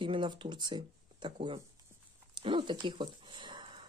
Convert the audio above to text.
Именно в Турции такую. Ну, таких вот.